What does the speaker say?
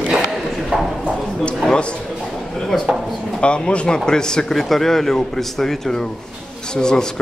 Здравствуйте. А можно пресс-секретаря или у представителя связаться?